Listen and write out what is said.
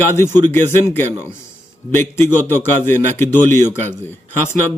গাজীপুর গেছেন কেন? ব্যক্তিগত কাজে নাকি দলীয় কাজে? হাসনাত।